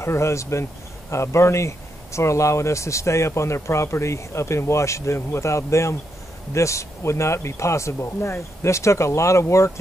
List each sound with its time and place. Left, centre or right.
0.0 s speech: left